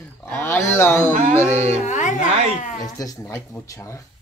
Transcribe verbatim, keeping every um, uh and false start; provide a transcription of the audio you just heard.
¡Hala, hombre! Nike. Este es Nike, mucha.